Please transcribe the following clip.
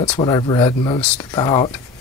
That's what I've read most about.